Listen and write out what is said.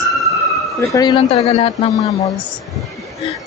Prepare lang talaga lahat ng mga malls.